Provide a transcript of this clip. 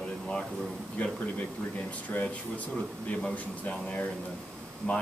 In the locker room, you got a pretty big three-game stretch. What's sort of the emotions down there and the